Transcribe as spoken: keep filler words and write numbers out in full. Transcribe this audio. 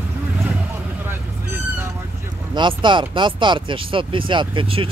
Чуть-чуть, может быть, разница есть, прям вообще. На старт, на старте шестьсот пятьдесят, чуть.